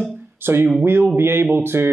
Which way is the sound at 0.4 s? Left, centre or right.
Right.